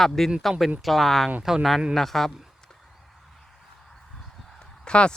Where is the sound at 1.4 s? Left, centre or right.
Centre.